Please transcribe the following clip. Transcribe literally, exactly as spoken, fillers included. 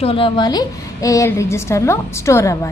Store అవ్వాలి? AL రిజిస్టర్లో store అవ్వాలి.